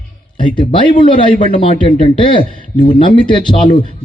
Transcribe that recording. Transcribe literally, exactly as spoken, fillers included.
అయితే బైబిల్లో రాయబడిన మాట ఏంటంటే, నువ్వు నమ్మితే చాలు.